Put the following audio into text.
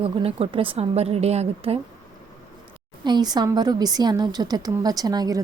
ಒಗ್ಗರಣೆ ಕೊಟ್ಟರೆ ಸಾಂಬಾರು ರೆಡಿ ಆಗುತ್ತೆ. ಈ ಸಾಂಬಾರು ಬಿಸಿ ಅನ್ನೋದ್ರ ಜೊತೆ ತುಂಬ ಚೆನ್ನಾಗಿರುತ್ತೆ.